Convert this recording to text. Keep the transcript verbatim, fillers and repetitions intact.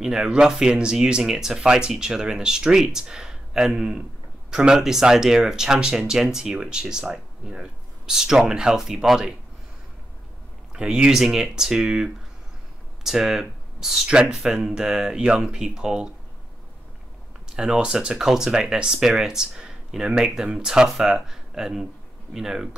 You know, ruffians are using it to fight each other in the street and promote this idea of 强身健体, which is like, you know, strong and healthy body. You know, using it to to strengthen the young people and also to cultivate their spirit, you know, make them tougher and, you know,